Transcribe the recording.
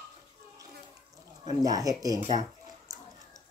น้ำยาเฮ็ดเองจ้ะ